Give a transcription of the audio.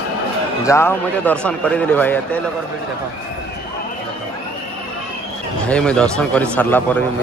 ଯାଅ, ମୁଇଁ ତ ଦର୍ଶନ କରିଦେଲି ଭାଇ, ଏତେ ଲୋକର ଭିଡ଼ ଦେଖ। ଭାଇ, ମୁଇଁ ଦର୍ଶନ କରି ସାରିଲା ପରେ ବି ମୁଇଁ।